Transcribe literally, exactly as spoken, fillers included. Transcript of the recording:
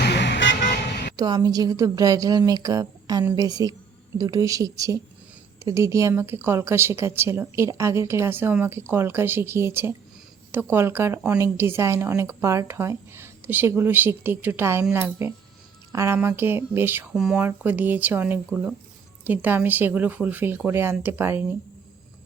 তো আমি যেহেতু bridal makeup and basic দুটোই শিখছি, তো দিদি আমাকে কলকা শেখাচ্ছিল। এর আগের ক্লাসেও আমাকে কলকা শিখিয়েছে। তো কলকার অনেক ডিজাইন, অনেক পার্ট হয়, তো সেগুলো শিখতে একটু টাইম লাগবে। আর আমাকে বেশ হোমওয়ার্কও দিয়েছে অনেকগুলো, কিন্তু আমি সেগুলো ফুলফিল করে আনতে পারিনি।